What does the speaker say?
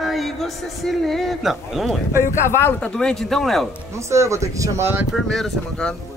E você se lembra. Não, eu não lembro. Aí o cavalo tá doente então, Léo? Não sei, eu vou ter que chamar a enfermeira, sem mancada.